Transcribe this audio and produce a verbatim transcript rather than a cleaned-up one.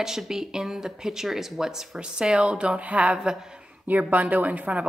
That should be in the picture is what's for sale. Don't have your bundle in front of a